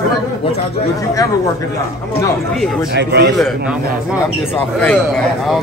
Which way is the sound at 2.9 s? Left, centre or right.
Right.